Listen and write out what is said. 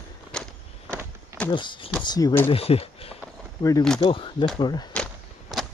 Let's see where do we go? Left or right?